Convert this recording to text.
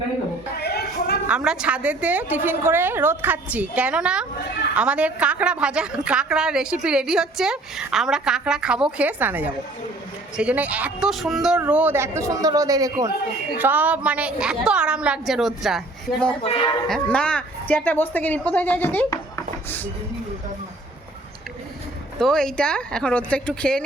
আমরা ছাদেতে টিফিন করে রোদ খাচ্ছি, কেননা আমাদের কাঁকড়া ভাজা, কাঁকড়ার রেসিপি রেডি হচ্ছে। আমরা কাঁকড়া খাবো, খেয়ে স্নানে যাব। সেই জন্য এত সুন্দর রোদ, এত সুন্দর রোদ, এই দেখুন সব, মানে এত আরাম লাগছে রোদটা। হ্যাঁ, না চেয়ারটা বসতে গিয়ে বিপদ হয়ে যায় যদি। তো এইটা এখন রোদটা একটু খেয়ে।